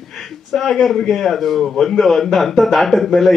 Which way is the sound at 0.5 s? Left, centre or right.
Centre.